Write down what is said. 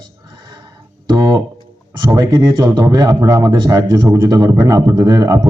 তো সবাইকে নিয়ে চলতে হবে। আপনারা আমাদের সাহায্য সহযোগিতা করবেন। আপনাদের।